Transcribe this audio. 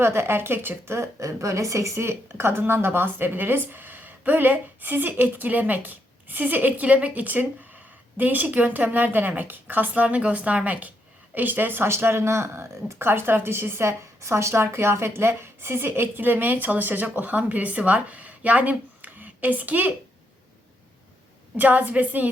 Burada erkek çıktı. Böyle seksi kadından da bahsedebiliriz. Böyle sizi etkilemek için değişik yöntemler denemek, kaslarını göstermek, işte saçlarını, karşı taraf dişiyse saçlar, kıyafetle sizi etkilemeye çalışacak olan birisi var. Yani eski cazibesini